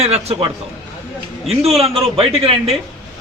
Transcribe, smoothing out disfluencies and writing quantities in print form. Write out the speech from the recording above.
రెచ్చగొడతాం. హిందువులందరూ బయటికి రండి.